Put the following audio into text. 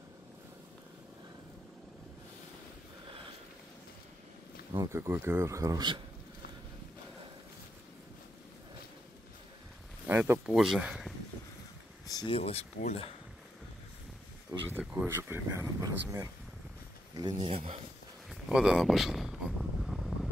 Ну, какой ковер хороший. А это позже сеялось поле. Тоже такое же примерно по размеру. Длине. Вот она пошла.